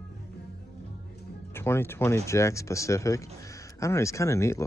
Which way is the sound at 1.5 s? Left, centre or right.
Centre.